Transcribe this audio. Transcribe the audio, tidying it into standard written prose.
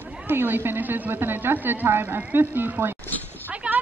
Haley finishes with an adjusted time of 50. I got